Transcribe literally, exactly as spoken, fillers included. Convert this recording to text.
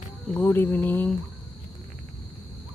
Good evening.